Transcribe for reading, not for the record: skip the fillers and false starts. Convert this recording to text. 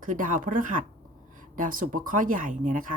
คือดาวพฤหัส ดาวศุภเคราะห์ใหญ่เนี่ยนะคะ